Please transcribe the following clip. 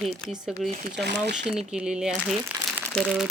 ती सगळी तिच्या मावशीने केलेली आहे. तर.